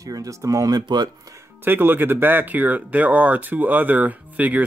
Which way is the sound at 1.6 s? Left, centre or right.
Right.